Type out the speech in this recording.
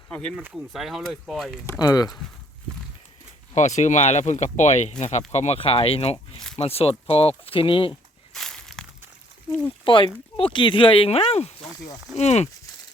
เฮาเห็นมันกุ้งใสเฮาเลยปล่อย เออ พอซื้อมาแล้วเพิ่งก็ปล่อยนะครับ เขามาขายเนาะมันสดพอทีนี้ ปล่อยบ่กี่เทื่อเองมั้ง สองเทื่อ อืม